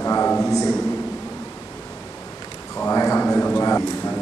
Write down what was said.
9 20 ขอให้คำนึงว่า